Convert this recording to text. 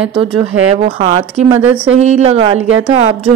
तो जो है वो हाथ की मदद से ही लगा लिया था। आप जो